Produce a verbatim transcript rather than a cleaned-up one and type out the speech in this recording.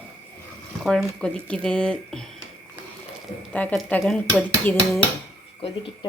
குழம்பு கொதிக்குது, தக தகன்னு கொதிக்குது. கொதிக்கிட்ட.